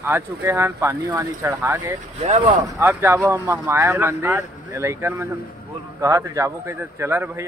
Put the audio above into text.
आ चुके हैं पानी वानी चढ़ा के। अब जाबो हम महामाया मंदिर। लइकन मन कहत जाबो कहे चला रे भाई।